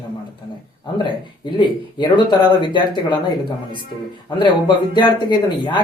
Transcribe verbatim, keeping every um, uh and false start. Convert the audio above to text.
ಮಾಡ್ತಾನೆ. ಅಂದ್ರೆ ಇಲ್ಲಿ ಎರಡು ತರಹದ ವಿದ್ಯಾರ್ಥಿಗಳನ್ನ ಇಲ್ಲಿ ಗಮನಿಸ್ತೀವಿ. ಅಂದ್ರೆ ಒಬ್ಬ ವಿದ್ಯಾರ್ಥಿಗೆ ಇದನ್ನು ಯಾಕೆ.